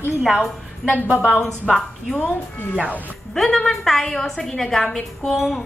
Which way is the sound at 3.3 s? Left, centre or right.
Centre.